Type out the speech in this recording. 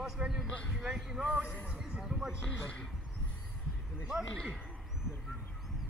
Because when he knows, it's easy, too much easy. Must be.